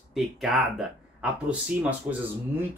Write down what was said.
Pegada, aproxima as coisas muito.